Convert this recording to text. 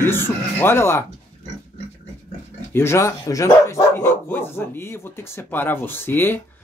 Isso, olha lá. Eu já espirrei coisas ali, eu vou ter que separar você.